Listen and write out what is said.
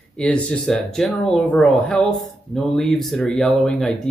is just that general overall health, no leaves that are yellowing. I